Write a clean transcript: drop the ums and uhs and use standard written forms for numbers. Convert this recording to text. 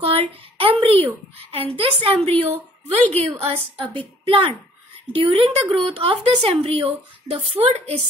called embryo, and this embryo will give us a big plant. During the growth of this embryo, the food is